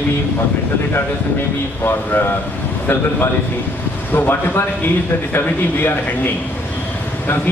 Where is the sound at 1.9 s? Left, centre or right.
Left.